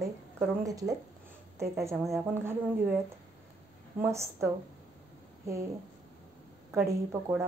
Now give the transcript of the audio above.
करून घेतले ते त्याच्यामध्ये आपण घालून घेऊयात. मस्त हे कढी पकोडा.